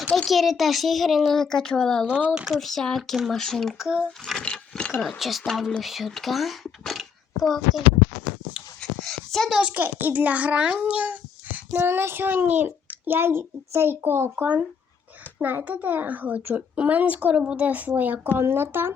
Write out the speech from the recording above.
Я Кірі теж ігри закачувала, лолки, всякі машинки. Коротше, ставлю сюди поки. Ця дошка і для грання. Ну, на сьогодні я цей кокон. Знаєте, де я хочу? У мене скоро буде своя комната.